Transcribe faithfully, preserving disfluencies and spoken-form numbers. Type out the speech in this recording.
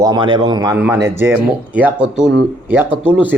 ওয়ামান এবং মান মানে যে ইয়াকতুল ইয়াকতুলু।